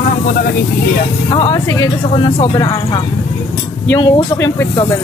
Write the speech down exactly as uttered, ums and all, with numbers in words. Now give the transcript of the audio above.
Anghang po talaga yung sili ah. Oo, sige. Gusto ko ng sobrang anghang. Yung uusok yung puwit ko, ganun.